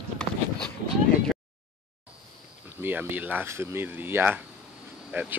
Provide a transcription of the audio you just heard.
Mi and mi La Familia at.